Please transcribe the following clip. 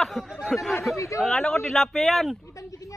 Akala ko tilapia yan.